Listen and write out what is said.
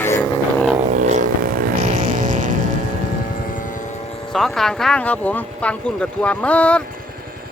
สองข้างทางครับผมฟังพุ่นกับทัวเมิด